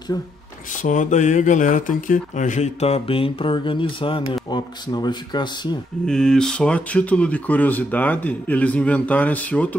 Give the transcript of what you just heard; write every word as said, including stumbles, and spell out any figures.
Aqui, ó. Só daí a galera tem que ajeitar bem para organizar, né? Ó, porque senão vai ficar assim, ó. E só a título de curiosidade, eles inventaram esse outro